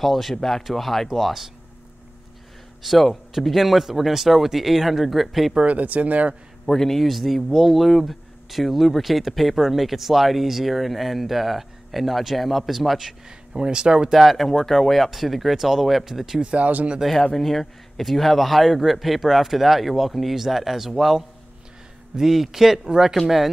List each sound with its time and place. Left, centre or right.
0.0 s speech: centre
2.8 s speech: centre
5.5 s speech: right
6.6 s speech: centre
13.6 s a man's voice: centre
14.1 s speech: centre
16.3 s speech: right
17.0 s a man's voice: centre